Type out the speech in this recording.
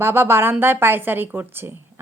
বাবা বারান্দায় পায়চারি করছে।